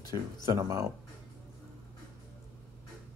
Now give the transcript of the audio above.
to thin them out.